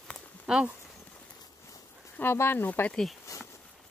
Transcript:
เอาบ้านหนูไปที